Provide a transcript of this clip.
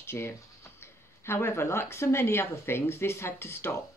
Year. However, like so many other things, this had to stop.